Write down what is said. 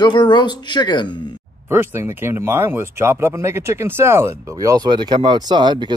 Over roast chicken. First thing that came to mind was chop it up and make a chicken salad, but we also had to come outside because